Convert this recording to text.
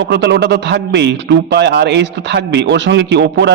বক্রতল ওটা তো থাকবেই, 2 পাই আর এইচ তো থাকবেই, ওর সঙ্গে কি ওপর।